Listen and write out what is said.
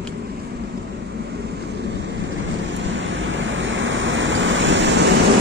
(no speech)